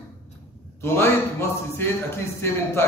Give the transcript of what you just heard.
Tonight you must say it at least 7 times.